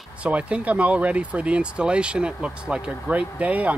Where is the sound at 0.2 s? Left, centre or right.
Centre.